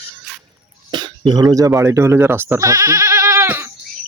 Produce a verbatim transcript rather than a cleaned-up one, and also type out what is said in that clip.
এ হলো যে বাড়িটা হলো যে রাস্তার পাশে।